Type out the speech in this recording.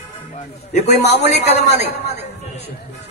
ये कोई मामूली कलमा नहीं।